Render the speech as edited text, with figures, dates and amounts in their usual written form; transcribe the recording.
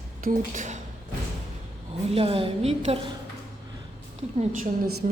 Тут гуляє вітер, тут нічого не змінилося.